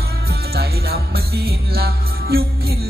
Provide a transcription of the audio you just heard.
ใจดำมันดินละยุพิน